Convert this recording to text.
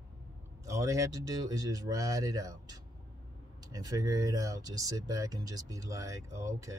All they have to do is just ride it out and figure it out. Just sit back and just be like, oh, okay.